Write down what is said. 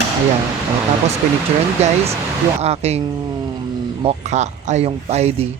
Ayan. O, tapos pinicturean guys yung aking mukha ay yung ID.